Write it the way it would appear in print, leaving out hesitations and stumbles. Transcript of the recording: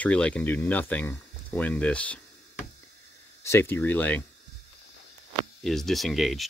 Relay can do nothing when this safety relay is disengaged.